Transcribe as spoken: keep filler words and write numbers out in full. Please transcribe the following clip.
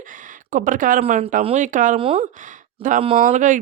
కొబ్బరి కారం అంటాము. ఈ కారము దా మామూలుగా.